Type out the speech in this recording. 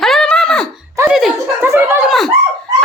Hala, mama! Tati, tati, tati, mama!